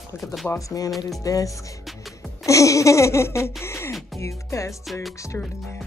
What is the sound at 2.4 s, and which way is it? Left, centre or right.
Laughter, left.